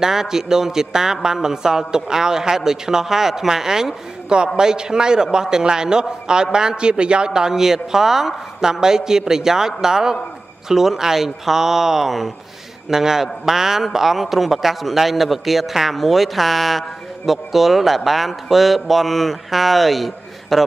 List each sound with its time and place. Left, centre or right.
0.0 s a man's voice: centre